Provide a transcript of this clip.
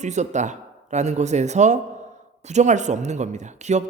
수 있었다라는 것에서 부정할 수 없는 겁니다. 기업.